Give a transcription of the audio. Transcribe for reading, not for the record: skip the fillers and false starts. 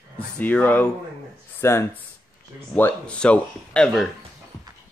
0 sense whatsoever.